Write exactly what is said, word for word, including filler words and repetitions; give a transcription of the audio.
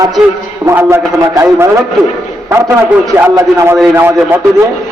আছি এবং আল্লাহর কাছে আমরা কায়েম রেখে প্রার্থনা করছি, আল্লাহ দিন আমাদের এই নামাজের মধ্য দিয়ে।